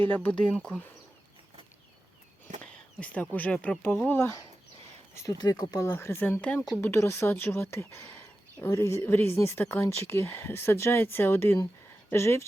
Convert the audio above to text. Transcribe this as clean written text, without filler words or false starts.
Біля будинку. Ось так уже прополола. Ось тут викопала хризантемку, буду розсаджувати в різні стаканчики. Саджається один живчик.